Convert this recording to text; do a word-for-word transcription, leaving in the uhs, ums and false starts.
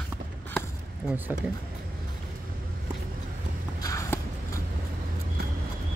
One second.